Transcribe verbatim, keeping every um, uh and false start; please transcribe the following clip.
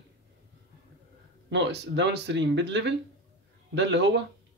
ناقص ال downstream bed level، ده اللي هو.